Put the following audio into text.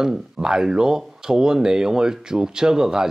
말로 소원 내용을 쭉 적어.